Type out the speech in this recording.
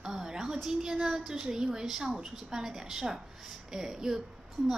然后今天呢，就是因为上午出去办了点事儿，又碰到。